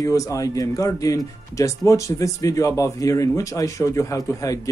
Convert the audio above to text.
use iGame Guardian, just watch this video above here in which I showed you how to hack